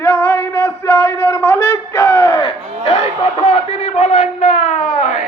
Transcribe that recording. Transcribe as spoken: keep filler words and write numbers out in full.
আইন সে আইনের মালিককে, এই কথা তিনি বলেন নাই।